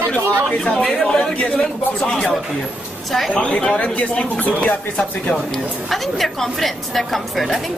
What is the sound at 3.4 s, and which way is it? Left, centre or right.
Speech, centre.